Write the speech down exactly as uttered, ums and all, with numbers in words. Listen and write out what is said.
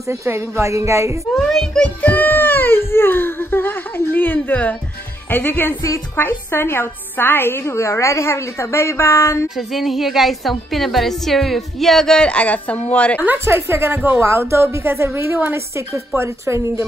Concentrating vlogging, guys. Oi, gostoso! Lindo! As you can see, it's quite sunny outside. We already have a little baby bun. She's in here, guys, some peanut butter cereal with yogurt. I got some water. I'm not sure if you're gonna go out though, because I really want to stick with potty training the